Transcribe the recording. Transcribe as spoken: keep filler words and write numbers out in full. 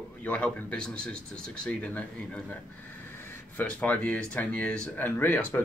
You're helping businesses to succeed in their, you know, in their first five years, ten years, and really, I suppose.